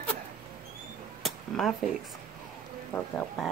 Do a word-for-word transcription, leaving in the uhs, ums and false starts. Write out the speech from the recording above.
My face. Okay, bye.